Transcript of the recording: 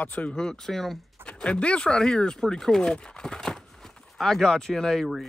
Two hooks in them. And this right here is pretty cool. I got you an A-rig.